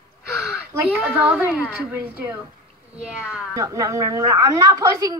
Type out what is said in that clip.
Like the other YouTubers do. Yeah. No, no, no, no, I'm not posting.